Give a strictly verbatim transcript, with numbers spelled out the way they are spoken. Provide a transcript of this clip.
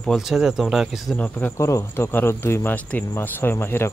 বলছে যে তোমরা কিছুদিন অপেক্ষা করো, তো কারো দুই মাস, তিন মাস, ছয় মাস এরকম।